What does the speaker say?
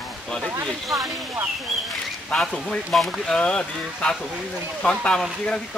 ต่อได้อีก คอในหมวกคือ ตาสูงขึ้นมองเมื่อกี้เออดีตาสูงขึ้นนิดนึงช้อนตามาเมื่อกี้ก็ได้พี่